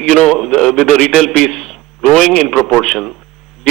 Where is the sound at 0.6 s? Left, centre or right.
Left.